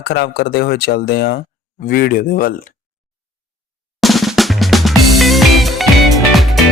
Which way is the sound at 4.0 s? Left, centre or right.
Centre.